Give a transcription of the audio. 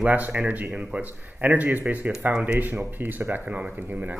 Less energy inputs. Energy is basically a foundational piece of economic and human